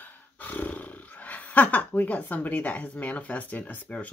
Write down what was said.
We got somebody that has manifested a spiritual